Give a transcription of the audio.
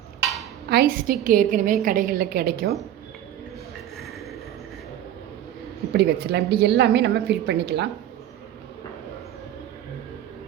Ice stick ஏற்கனவே கடைகளில் கிடைக்கும். இப்படி வச்சிடலாம். இப்படி எல்லாமே நம்ம ஃபில் பண்ணிக்கலாம்.